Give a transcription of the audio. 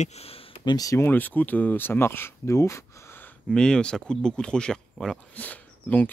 Même si bon, le Scoot, ça marche de ouf, mais ça coûte beaucoup trop cher. Voilà. Donc.